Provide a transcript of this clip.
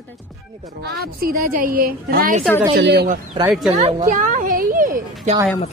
आप सीधा जाइए, राइट हो हाँ, मैं सीधा चले जाइए। जाऊंगा, राइट चले जाऊंगा। क्या है ये? क्या है मतलब?